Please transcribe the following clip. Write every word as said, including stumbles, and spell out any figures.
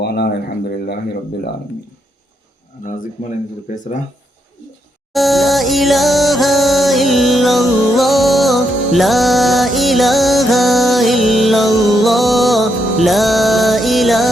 அல்ஹம்துலில்லாஹி ரப்பில் ஆலமீன். ராசிக் மலை சொல்லி பேசுகிறா. لا إله إلا الله، لا إله إلا الله، لا إله.